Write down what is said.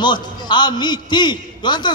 אמיתי! יונתן.